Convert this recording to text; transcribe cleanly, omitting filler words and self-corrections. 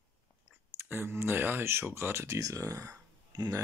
Naja, ich schaue gerade diese.